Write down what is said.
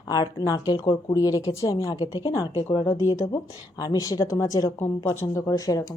আর নারকেল কুড়িয়ে রেখেছি আমি আগে থেকে, নারকেল কোড়াটাও দিয়ে দেবো। আর মিষ্টিটা তোমরা যেরকম পছন্দ করো সেরকম।